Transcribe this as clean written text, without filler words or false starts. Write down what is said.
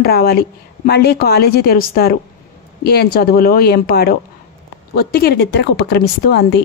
రావాలి. మళ్ళీ కాలేజీ తెరుస్తారు. ఏం చదువులో ఏం పాడో. ఒత్తిగిరి నిద్రకు ఉపక్రమిస్తూ అంది.